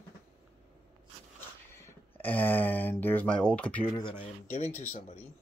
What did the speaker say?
And there's my old computer that I am giving to somebody.